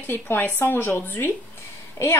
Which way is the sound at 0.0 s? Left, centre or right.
Left.